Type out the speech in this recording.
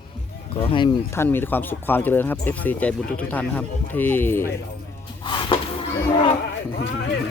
ขอให้ท่านมีความสุขความเจริญครับ FC ใจบุญทุกๆท่านนะครับที่